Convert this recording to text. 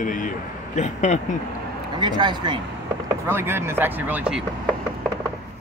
You. Come get your ice cream. It's really good and it's actually really cheap.